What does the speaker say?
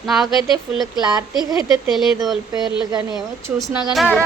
నాకైతే ఫుల్ క్లారిటీగా అయితే తెలియదు వాళ్ళ పేర్లు కానీ ఏమో చూసినా కానీ.